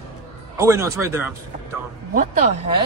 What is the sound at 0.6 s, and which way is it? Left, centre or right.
Speech, centre.